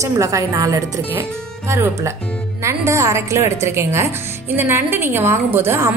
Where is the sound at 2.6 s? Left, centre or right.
Right.